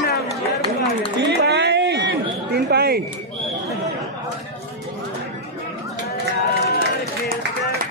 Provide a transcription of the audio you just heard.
3 point, 3 point.